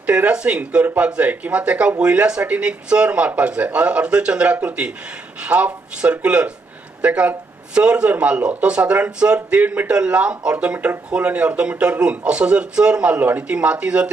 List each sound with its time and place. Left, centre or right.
0.0 s speech: right
9.9 s speech: centre